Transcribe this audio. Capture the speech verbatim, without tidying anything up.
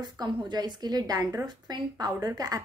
कम हो जाए, इसके लिए dandruff and powder का।